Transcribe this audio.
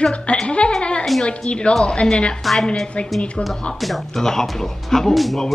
You're like, and you're like, eat it all. And then at 5 minutes, like, we need to go to the hospital. To the hospital. How about while